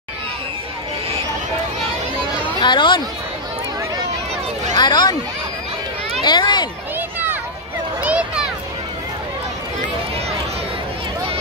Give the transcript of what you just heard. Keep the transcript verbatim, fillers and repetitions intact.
Aaron. Aaron. Aaron.